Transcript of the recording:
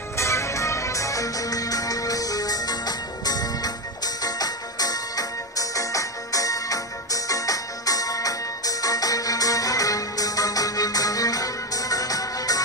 (no speech)